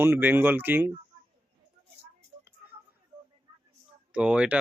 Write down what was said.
Bengal king. তো এটা।